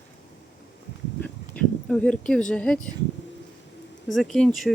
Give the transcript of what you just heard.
Огірки вже геть закінчуються.